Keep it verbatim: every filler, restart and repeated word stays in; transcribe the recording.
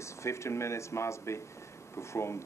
fifteen minutes must be performed.